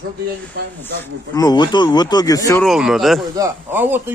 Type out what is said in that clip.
Что-то я не пойму, как вы Ну, в итоге все ровно, да? Такой, да. А вот.